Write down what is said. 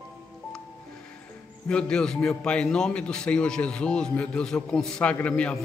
Meu Deus, meu Pai, em nome do Senhor Jesus, meu Deus, eu consagro a minha